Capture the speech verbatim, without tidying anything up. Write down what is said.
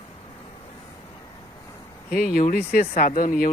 हे एवढीसे साधन एवढ.